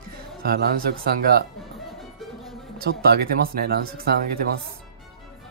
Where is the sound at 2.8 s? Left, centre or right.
Right.